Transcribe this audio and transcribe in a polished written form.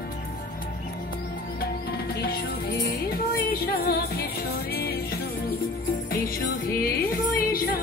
এসো হে বৈশাখ, এসো এসো, এসো হে বৈশাখ।